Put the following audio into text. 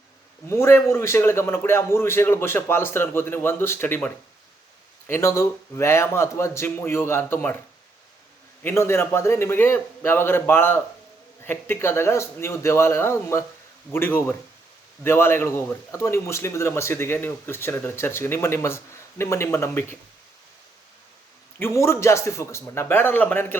ಮೂರೇ ಮೂರು ವಿಷಯಗಳ ಗಮನ ಕೊಡಿ. ಆ ಮೂರು ವಿಷಯಗಳು ಬಹುಶಃ ಪಾಲಿಸ್ತಾರೆ ಅನ್ಕೋತೀನಿ. ಒಂದು, ಸ್ಟಡಿ ಮಾಡಿ. ಇನ್ನೊಂದು ವ್ಯಾಯಾಮ ಅಥವಾ ಜಿಮ್ಮು, ಯೋಗ ಅಂತ ಮಾಡಿರಿ. ಇನ್ನೊಂದು ಏನಪ್ಪ ಅಂದರೆ, ನಿಮಗೆ ಯಾವಾಗಾರ ಭಾಳ ಹೆಕ್ಟಿಕ್ ಆದಾಗ ನೀವು ದೇವಾಲಯ, ಗುಡಿಗೆ ಹೋಗ್ಬರ್ರಿ, ದೇವಾಲಯಗಳಿಗೆ ಹೋಗ್ಬರ್ರಿ. ಅಥವಾ ನೀವು ಮುಸ್ಲಿಮ್ ಇದ್ದರೆ ಮಸೀದಿಗೆ, ನೀವು ಕ್ರಿಶ್ಚಿಯನ್ ಇದ್ದರೆ ಚರ್ಚ್ಗೆ, ನಿಮ್ಮ ನಿಮ್ಮ ನಿಮ್ಮ ನಿಮ್ಮ ನಂಬಿಕೆ. ಇವು ಮೂರಕ್ಕೆ ಜಾಸ್ತಿ ಫೋಕಸ್ ಮಾಡಿ. ನಾ ಬೇಡ ಅಲ್ಲ ಮನೆ.